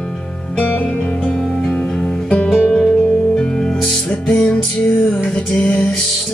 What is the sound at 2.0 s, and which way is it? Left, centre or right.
Music, left.